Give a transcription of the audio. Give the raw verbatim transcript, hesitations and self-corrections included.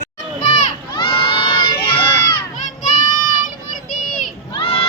मंगल मूर्ती.